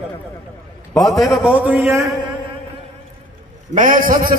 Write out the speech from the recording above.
बातें तो बहुत हुई हैं। मैं सबसे